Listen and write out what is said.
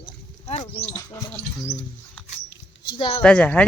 સારું રીંગણા તોડવાનું. તાજા.